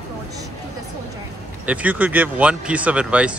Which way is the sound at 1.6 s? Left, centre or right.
Centre.